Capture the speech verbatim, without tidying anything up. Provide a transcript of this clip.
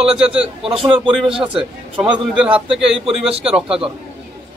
কলেজে যে পড়াশোনার পরিবেশ আছে, সমাজদ্রোহীদের হাত থেকে এই পরিবেশকে রক্ষা করা।